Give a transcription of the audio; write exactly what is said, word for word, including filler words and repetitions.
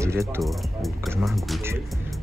Diretor, o Lucas Margutti.